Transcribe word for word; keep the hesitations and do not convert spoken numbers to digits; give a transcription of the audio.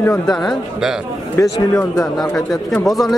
Milliondan, ha? Да. besh milliondan narx aytyapti ekan. Bozor.